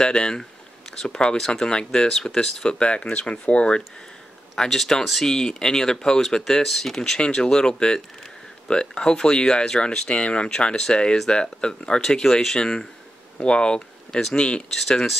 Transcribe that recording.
Set in, so probably something like this with this foot back and this one forward. I just don't see any other pose but this. You can change a little bit, but hopefully you guys are understanding what I'm trying to say, is that the articulation, while is neat, just doesn't